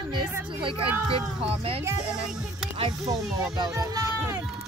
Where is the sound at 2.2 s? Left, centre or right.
Centre.